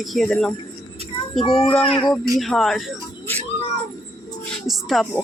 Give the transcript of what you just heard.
দেখিয়ে দিলাম। গৌরাঙ্গ বিহার স্থাপক।